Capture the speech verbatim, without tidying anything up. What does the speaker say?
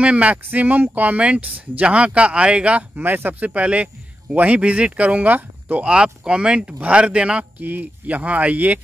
में maximum comments जहां का आएगा मैं सबसे पहले वहीं विजिट करूंगा। तो आप कमेंट भर देना कि यहाँ आइए।